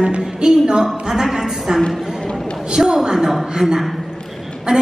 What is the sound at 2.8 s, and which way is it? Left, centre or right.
A woman's voice, centre.